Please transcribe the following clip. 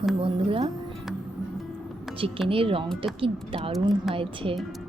বন্ধুরা, চিকেনের রঙটা কি দারুণ হয়েছে।